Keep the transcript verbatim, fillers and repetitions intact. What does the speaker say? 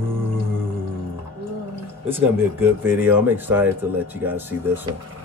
Ooh. This is gonna be a good video. I'm excited to let you guys see this one.